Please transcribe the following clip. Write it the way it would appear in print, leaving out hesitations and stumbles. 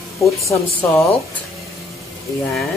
Put some salt. Ayan.